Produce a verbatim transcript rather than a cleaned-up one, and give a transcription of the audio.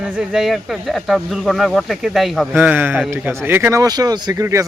যে যাই একটা- একটা দুর্ঘটনা ঘটলে কে দায়ী হবে? হ্যাঁ হ্যাঁ হ্যাঁ ঠিক আছে। এখানে অবশ্য সিকিউরিটি আছে।